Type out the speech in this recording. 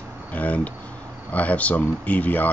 And I have some EVI